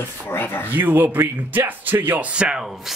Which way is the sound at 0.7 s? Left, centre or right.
Right.